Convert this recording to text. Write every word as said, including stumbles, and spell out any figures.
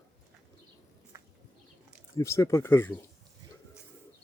І все покажу.